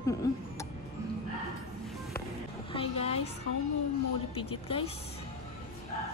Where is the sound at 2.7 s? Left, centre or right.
Centre.